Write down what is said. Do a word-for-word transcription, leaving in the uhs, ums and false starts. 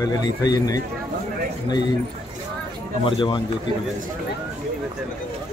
पहले नहीं था, ये नई नई अमर जवान ज्योति बनाई।